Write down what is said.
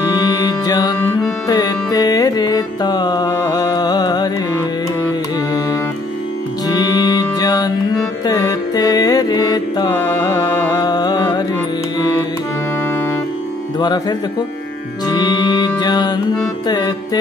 जी जंत तेरे तारे, जी जंत तेरे तारे। दोबारा फिर देखो, जी जंत।